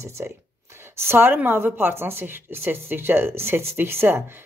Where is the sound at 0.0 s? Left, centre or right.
Right.